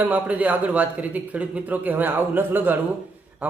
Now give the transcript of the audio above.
એમ આપણે જે આગળ વાત કરી હતી ખેડૂત મિત્રો કે હવે આવું નથી લગાડવું.